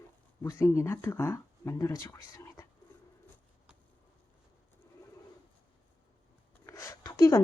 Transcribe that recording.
못생긴 하트가 만들어지고 있습니다. 토끼가.